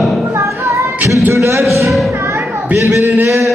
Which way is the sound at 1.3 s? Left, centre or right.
Right.